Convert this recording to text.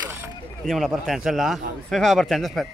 Vediamo la partenza là. Come fa la partenza? Aspetta.